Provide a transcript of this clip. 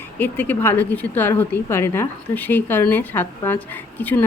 এর থেকে ভালো কিছু তো আর হতেই পারে না। তো সেই কারণে 7-5 কিছু না।